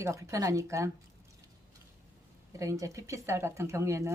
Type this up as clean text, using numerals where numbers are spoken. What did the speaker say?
불편하니까 이런 이제 피피살 같은 경우에는.